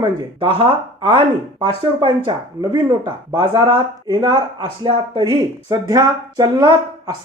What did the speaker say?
म्हणजे 10 आणि 500 रुपयांच्या नवीन नोटा बाजारात येणार असल्या तरी सध्या चलनात.